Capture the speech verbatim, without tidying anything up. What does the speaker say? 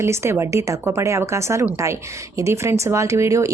చెల్లిస్తే వడ్డీ తక్కువ పడే అవకాశాలు ఉంటాయి. ఇది ఫ్రెండ్స్ ఇవాల్టి వీడియో.